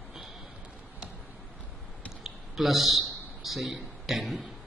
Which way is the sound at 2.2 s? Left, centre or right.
Centre.